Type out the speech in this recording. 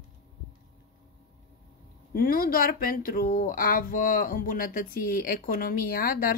Nu doar pentru a vă îmbunătăți economia, dar